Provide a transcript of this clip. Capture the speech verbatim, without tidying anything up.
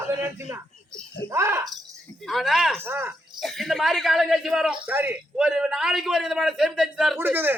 நினைச்சுனா. ஆ, ஆனா இந்த மாதிரி காலம் கழிச்சு வரும். சரி. ஒரு நாளைக்கு ஒரு விதமான செருப்பு தச்சு தரது. கொடுக்குது.